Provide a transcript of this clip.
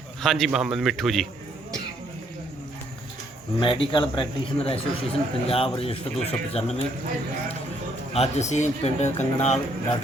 ہاں جی، محمد مٹھو جی۔ Medical practitioner association Punjab register 295۔ اج اسیں پنڈ کنگنال ڈاکٹر۔